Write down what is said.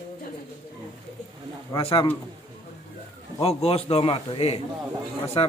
Masam ho gos doma to e. Masam.